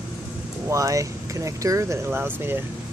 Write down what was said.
Y connector that allows me to